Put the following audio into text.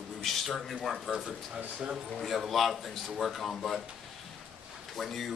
We certainly weren't perfect. We have a lot of things to work on, but when you